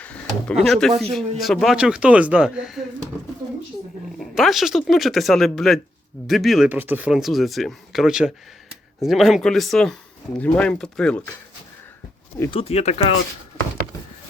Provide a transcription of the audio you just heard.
Поміняти Щоб бачили, як щоб бачив хтось, да. Як це то мучиться біля Та що ж тут мучитися, але, блядь, дебіли просто французи ці. Коротше, знімаємо колесо, знімаємо подкрилок. І тут є така от.